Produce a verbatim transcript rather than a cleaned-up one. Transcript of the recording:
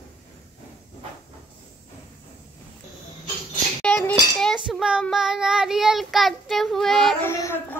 नितेश मामा नारियल काटते हुए।